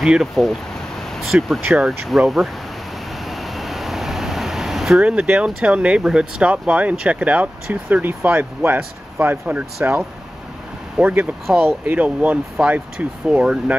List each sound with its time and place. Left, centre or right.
0.0 s speech: centre
3.3 s air conditioning: centre
5.0 s speech: right
8.4 s speech: right
11.0 s speech: centre
11.8 s speech: right
12.6 s speech: centre